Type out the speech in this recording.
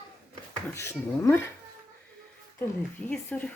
Наш номер, телевізор.